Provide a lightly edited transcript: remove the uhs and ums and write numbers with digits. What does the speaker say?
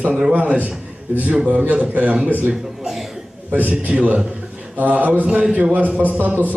Александр Иванович Дзюба, у меня такая мысль посетила. А вы знаете, у вас по статусу